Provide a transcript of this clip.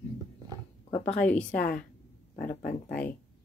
Kuha pa kayo isa para pantay.